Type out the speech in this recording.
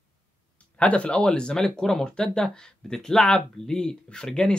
الهدف الأول للزمالك كره مرتدة بتتلعب لفرجاني.